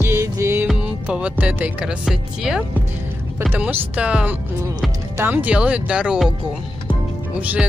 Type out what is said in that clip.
Едем по вот этой красоте, потому что там делают дорогу. Уже